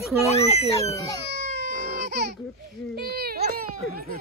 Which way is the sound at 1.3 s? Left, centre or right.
Right.